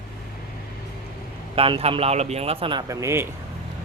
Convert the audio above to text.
การทำราวระเบียงลักษณะแบบนี้